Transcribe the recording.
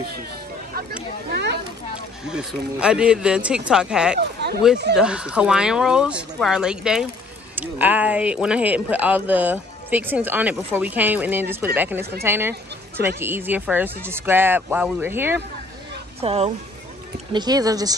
I did the TikTok hack with the Hawaiian rolls for our lake day. I went ahead and put all the fixings on it before we came, and then just put it back in this container to make it easier for us to just grab while we were here. So the kids are just